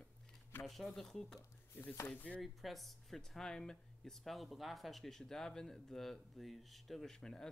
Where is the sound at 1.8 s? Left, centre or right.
Left.